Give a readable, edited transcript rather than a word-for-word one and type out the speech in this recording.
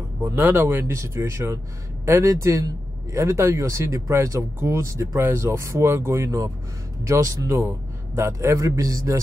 But now that we're in this situation, anytime you're seeing the price of goods, the price of fuel going up, just know that every business